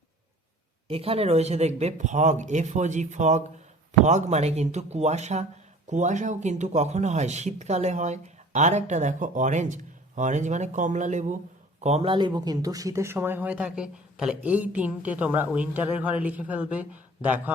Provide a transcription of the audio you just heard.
এখানে রয়েছে দেখবে fog, FOG fog. Fog মানে কিন্তু কুয়াশা। কুয়াশাও কিন্তু কখনো হয়? শীতকালে হয়। আর একটা দেখো অরেঞ্জ, অরেঞ্জ মানে কমলা লেবু। কমলা লেবু কিন্তু শীতের সময় হয়ে থাকে। তাহলে এই তিনটে তোমরা উইন্টারের ঘরে লিখে ফেলবে। দেখো।